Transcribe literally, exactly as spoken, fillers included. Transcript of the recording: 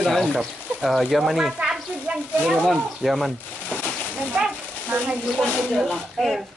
ครับเอ่อเยอรมนี เยอรมัน เยอรมัน มาให้มีคนเยอะ